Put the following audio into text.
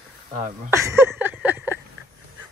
Alright, bro.